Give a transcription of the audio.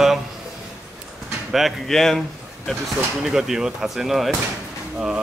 Back again, episode कुनै कति हो थाहा छैन है।